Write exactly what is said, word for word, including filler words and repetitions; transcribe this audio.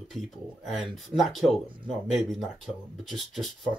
People and not kill them. No, maybe not kill them, but just, just fuck.